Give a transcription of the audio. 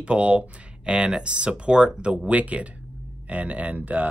People and support the wicked and